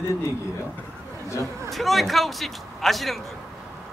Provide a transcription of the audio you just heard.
된 얘기예요. 그죠? 트로이카 혹시 아시는 분?